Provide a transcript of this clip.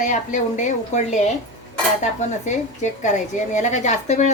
हे आपले उंडे उकडले आहे, ते आता आपण असे चेक करायचे आणि याला काय जास्त वेळ.